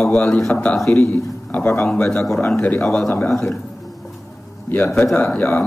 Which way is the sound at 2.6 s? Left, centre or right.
Centre.